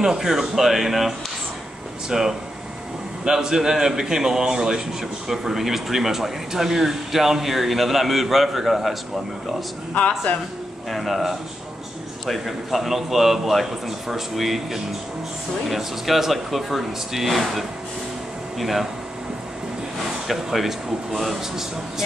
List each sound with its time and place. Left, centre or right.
0.0 s speech: centre
9.9 s speech: left
10.9 s a man's voice: centre
20.2 s speech: centre